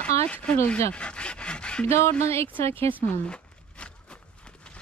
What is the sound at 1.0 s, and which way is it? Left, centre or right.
Dog, left.